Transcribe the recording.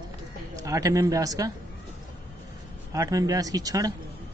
8 mm व्यास का, 8 mm व्यास की छड़।